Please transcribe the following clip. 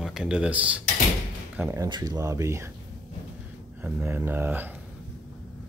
Walk into this kind of entry lobby, and then